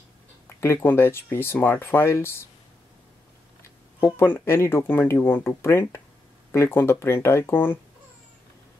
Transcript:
Click on the HP Smart Files. Open any document you want to print. Click on the print icon.